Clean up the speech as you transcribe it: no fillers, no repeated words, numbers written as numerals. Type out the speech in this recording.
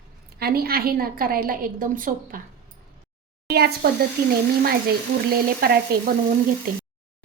आणि आहे ना करायला एकदम सोपा. याच पद्धतीने मी माझे उरलेले पराठे बनवून घेते.